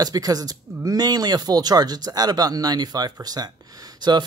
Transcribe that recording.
That's because it's mainly a full charge. It's at about 95%. So if